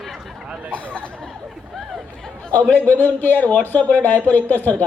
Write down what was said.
હમણાં એક ભાઈબંધ કે યાર, વોટ્સઅપ અને ડાયપર એક જ સરખા.